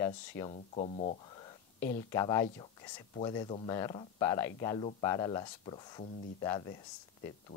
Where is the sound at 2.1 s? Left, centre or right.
Centre.